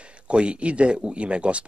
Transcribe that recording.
koji ide u ime Gospodnje.